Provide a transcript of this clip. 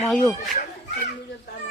Mayo.